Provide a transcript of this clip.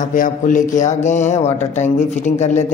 यहाँ पे आपको लेके आ गए हैं, वाटर टैंक भी फिटिंग कर लेते।